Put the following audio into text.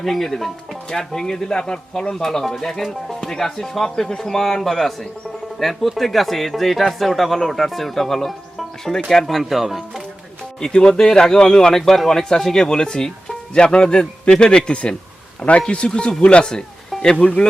ভেঙে দেবেন। ক্যাট ভেঙে দিলে আপনার ফলন ভালো হবে। দেখেন যে গাছে সব পেঁপে সমানভাবে আছে। দেখেন প্রত্যেক গাছে যে এটা আসছে ওটা ভালো, ওটা আসছে ওটা ভালো। আসলে ক্যাট ভাঙতে হবে। ইতিমধ্যে এর আগেও আমি অনেকবার অনেক চাষিকে বলেছি যে আপনারা যে পেঁপে দেখতেছেন, আপনারা কিছু কিছু ভুল আছে, এই ভুলগুলো।